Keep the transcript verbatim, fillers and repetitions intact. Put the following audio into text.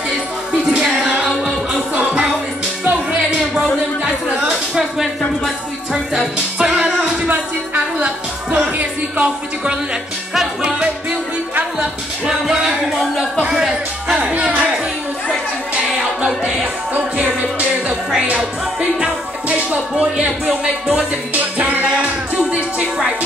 Be together, oh, oh, oh, so powerless. Go ahead and roll them dice with us. First when double butts, we turned up. All you gotta do is your butts is out of luck. Go ahead, sneak off with your girl in us. Cause we been we out of luck. Now if you wanna fuck with us, cause me and my team will stretch you out. No doubt, don't care if there's a crowd. Be out the paper, boy, and we'll make noise if you get turned out. To this chick right.